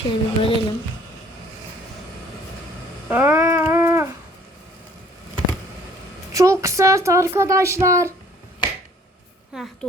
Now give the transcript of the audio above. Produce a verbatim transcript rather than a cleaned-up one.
Şöyle bir bölelim. Aa! Çok sert arkadaşlar. Heh.